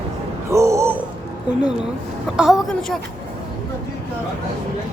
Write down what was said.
O ne lan? Aha bakın uçak.